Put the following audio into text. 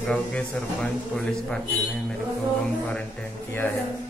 गांव के सरपंच पुलिस पाटिल ने मेरे को होम क्वारंटाइन किया है।